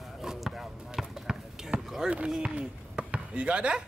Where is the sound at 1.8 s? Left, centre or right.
Centre.